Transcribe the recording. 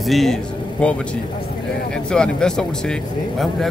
Disease, poverty. And so an investor would say, why would I